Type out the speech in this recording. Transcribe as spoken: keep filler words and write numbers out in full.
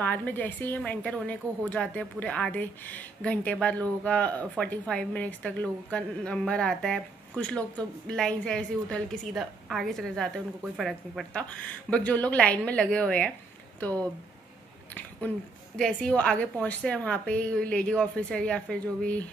बाद में जैसे ही हम एंटर होने को हो जाते हैं, पूरे आधे घंटे बाद लोगों का forty five minutes तक लोगों का नंबर आता है। कुछ लोग तो लाइन से ऐसे उथल के सीधा आगे चले जाते हैं, उनको कोई फ़र्क नहीं पड़ता। बट जो लोग लाइन में लगे हुए हैं तो उन जैसे ही वो आगे पहुंचते हैं वहाँ पे लेडी ऑफिसर या फिर जो भी।